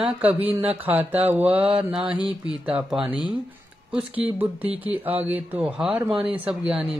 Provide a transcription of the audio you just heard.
कभी न खाता वह ना ही पीता पानी, उसकी बुद्धि के आगे तो हार माने सब ज्ञानी।